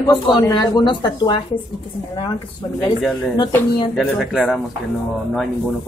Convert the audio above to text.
Con algunos tatuajes y que señalaban que sus familiares no tenían Ya les aclaramos que no hay ninguno.